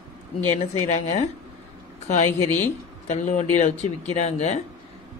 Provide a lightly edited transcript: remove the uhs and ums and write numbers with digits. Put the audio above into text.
இங்கே என்ன செய்கிறாங்க? காய்கறி தள்ளு வண்டியில் வச்சு விற்கிறாங்க.